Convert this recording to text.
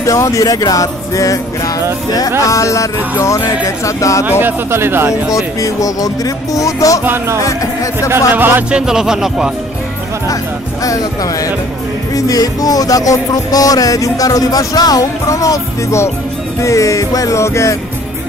Dobbiamo dire grazie, grazie alla regione che ci ha dato anche a tutta l'Italia, un cospicuo contributo. Fanno il carnevale a Cento lo fanno qua. Esattamente. Quindi tu da costruttore di un carro di Fascià, un pronostico di quello che